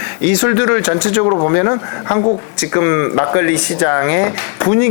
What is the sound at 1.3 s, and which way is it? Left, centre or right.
Speech, left.